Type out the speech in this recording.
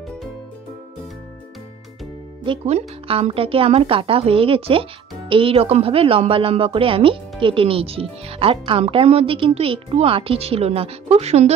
দেখুন, আমটাকে আমার কাটা হয়ে গেছে। এই রকমভাবে লম্বা লম্বা করে আমি কেটে নিয়েছি। আর আমটার মধ্যে কিন্তু একটু আঁটি ছিল না, খুব সুন্দর।